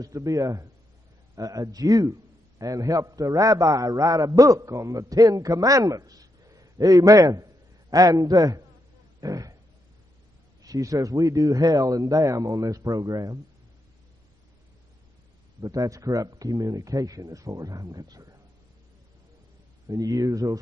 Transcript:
To be a Jew and helped the rabbi write a book on the Ten Commandments. Amen. And she says, we do hell and damn on this program. But that's corrupt communication as far as I'm concerned. When you use those